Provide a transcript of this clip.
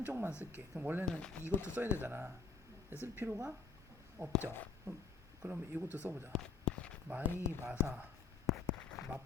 한쪽만 쓸게. 그럼 원래는 이것도 써야 되잖아. 쓸 필요가 없죠. 그럼 이것도 써보자. my 마사.